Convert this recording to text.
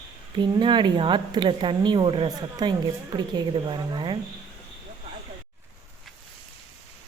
பின்னாடி ஆற்றுல தண்ணி ஓடுற சத்தம் இங்கே எப்படி கேட்குது பாருங்கள்.